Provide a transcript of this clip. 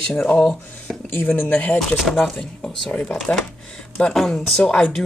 At all, even in the head, just nothing. Oh, sorry about that. But so I do